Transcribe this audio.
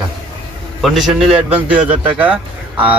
Condition নিলে advance 2000 টাকা। আর।